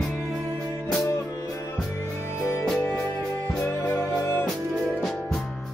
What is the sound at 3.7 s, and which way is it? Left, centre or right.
Music, left.